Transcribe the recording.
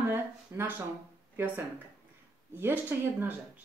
Naszą piosenkę. Jeszcze jedna rzecz.